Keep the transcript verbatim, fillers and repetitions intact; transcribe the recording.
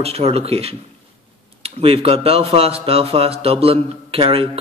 To our location. We've got Belfast, Belfast, Dublin, Kerry,